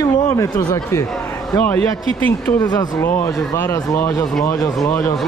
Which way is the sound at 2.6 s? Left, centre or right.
Left.